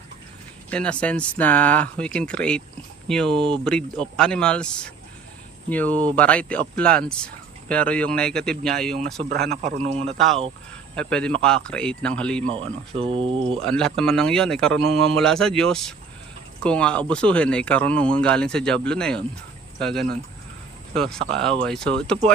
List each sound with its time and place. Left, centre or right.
0.7 s speech: centre
9.5 s a man's voice: right
10.2 s speech: centre
12.9 s a man's voice: right
13.4 s speech: centre